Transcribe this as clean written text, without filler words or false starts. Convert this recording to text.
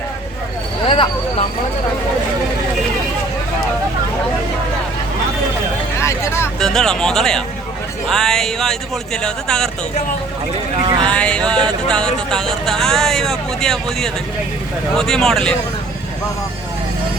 ഇതെന്താടാ മുതലയാ? ആയിവാ, ഇത് പൊളിച്ചല്ലോ, ഇത് തകർത്തു. ആയിവാ, ഇത് തകർത്തു തകർത്തു. ആയിവാ, പുതിയത് പുതിയ മോഡല്.